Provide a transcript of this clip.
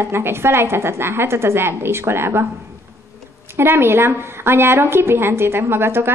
Egy felejthetetlen hetet az erdőiskolába. Remélem, a nyáron kipihentétek magatokat.